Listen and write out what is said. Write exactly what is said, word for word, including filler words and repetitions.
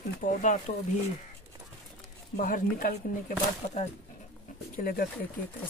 पौधा तो अभी बाहर निकालने के बाद पता चलेगा कि, कि कैसे।